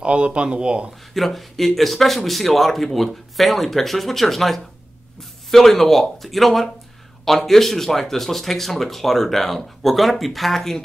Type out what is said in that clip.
All up on the wall. You know, especially we see a lot of people with family pictures, which is nice, filling the wall. You know what? On issues like this, let's take some of the clutter down. We're going to be packing.